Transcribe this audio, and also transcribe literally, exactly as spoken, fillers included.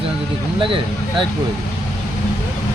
যদি ঘুম লাগে সাইড করে দিই।